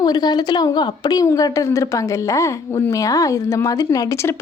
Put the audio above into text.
ஒரு காலத்தில் அவங்க அப்படி உங்கள்கிட்ட இருந்திருப்பாங்கல்ல, உண்மையாக இருந்த மாதிரி நடிச்சிருப்பாங்க.